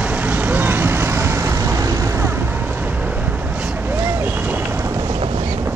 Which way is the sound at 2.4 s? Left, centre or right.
Right.